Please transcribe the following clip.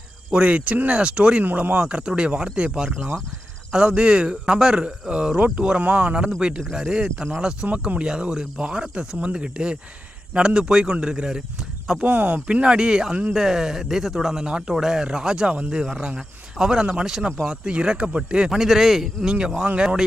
ஒரு சின்ன ஸ்டோரியின் மூலமாக கர்த்தருடைய வார்த்தையை பார்க்கலாம். அதாவது நபர் ரோட்டு ஓரமாக நடந்து போயிட்டுருக்கிறாரு. தன்னால் சுமக்க முடியாத ஒரு பாரத்தை சுமந்துக்கிட்டு நடந்து போய் கொண்டிருக்கிறாரு. அப்போ பின்னாடி அந்த தேசத்தோட அந்த நாட்டோட ராஜா வந்து வர்றாங்க. அவர் அந்த மனுஷனை பார்த்து இறக்கப்பட்டு, மனிதரே நீங்கள் வாங்க, என்னுடைய